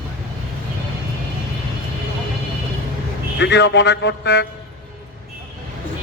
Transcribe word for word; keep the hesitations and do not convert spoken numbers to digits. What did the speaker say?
তিনিও মনে করতেন।